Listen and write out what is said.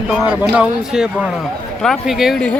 તમારે બનાવવું છે, પણ ટ્રાફિક એવડી છે.